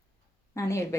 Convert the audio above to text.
ನಾನು ಹೇಳ್ಬೇಕು.